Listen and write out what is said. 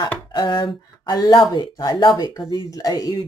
I love it. I love it because he